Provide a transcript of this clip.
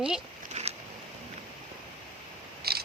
นี้